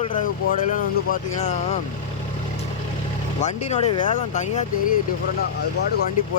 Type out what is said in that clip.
Drive போடலன்னு வந்து பார்த்தீங்கன்னா வண்டியினுடைய வேகம் தனியாக தெரியுது டிஃப்ரெண்ட்டாக. அது பாட்டுக்கு வண்டி.